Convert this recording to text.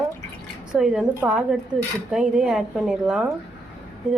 So இது வந்து பாகு எடுத்து வச்சுருக்கேன், இதையும் ஆட் பண்ணிடலாம். இது.